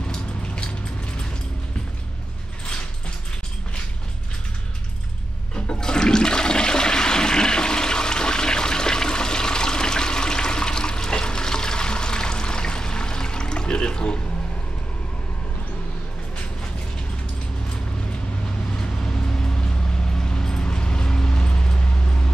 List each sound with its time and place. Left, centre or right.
0.1 s a sound: left
5.7 s toilet flush: centre
18.8 s vehicle: centre